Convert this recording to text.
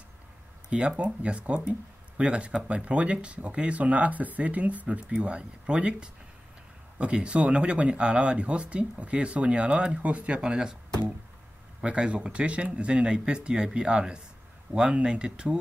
Hii hapo, just copy, kuja katika my project. Okay, so na access settings.py project. Okay, so nakuja kwenye allowed host. Okay, so kwenye allowed host hapa na just kuweka hizo quotation, then na paste hiyo IP address 192.